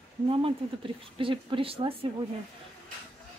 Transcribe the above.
Нам оттуда пришла сегодня.